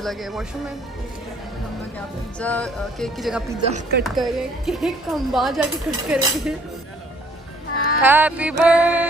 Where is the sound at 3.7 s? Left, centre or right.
Right.